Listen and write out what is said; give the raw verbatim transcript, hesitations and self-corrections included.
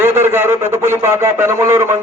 శ్రీధర్ గారు, పెద్దపులిపాక, పెనమలూరు మండలం.